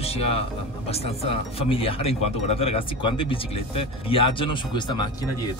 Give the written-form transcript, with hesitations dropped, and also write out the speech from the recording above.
Sia abbastanza familiare, in quanto guardate ragazzi quante biciclette viaggiano su questa macchina dietro.